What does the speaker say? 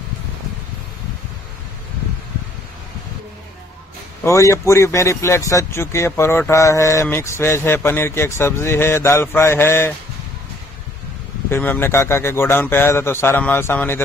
और ये पूरी मेरी प्लेट सज चुकी है। परोठा है, मिक्स वेज है, पनीर की एक सब्जी है, दाल फ्राई है। फिर मैं अपने काका के गोडाउन पे आया था तो सारा माल सामान इधर।